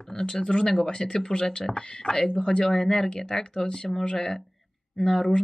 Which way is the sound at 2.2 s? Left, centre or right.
Centre.